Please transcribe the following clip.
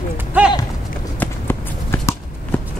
Hey!